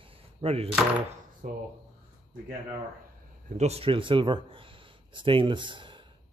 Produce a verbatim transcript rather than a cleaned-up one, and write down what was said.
Ready to go. So we get our industrial silver stainless.